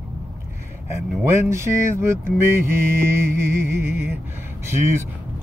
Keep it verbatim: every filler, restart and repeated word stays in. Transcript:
And when she's with me, she's